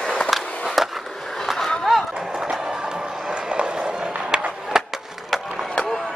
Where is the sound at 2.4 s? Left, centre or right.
Centre.